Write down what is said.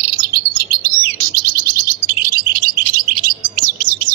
(no speech)